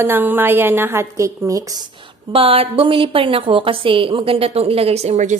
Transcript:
Ng Maya na hotcake mix. But bumili pa rin ako kasi maganda tong ilagay sa emergency.